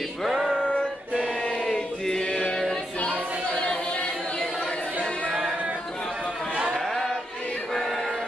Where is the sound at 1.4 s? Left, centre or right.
Left.